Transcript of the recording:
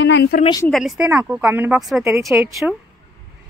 ఏమైనా ఇన్ఫర్మేషన్ తెలిస్తే నాకు కామెంట్ బాక్స్లో తెలియచేయచ్చు.